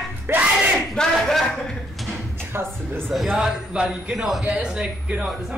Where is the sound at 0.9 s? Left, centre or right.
Centre.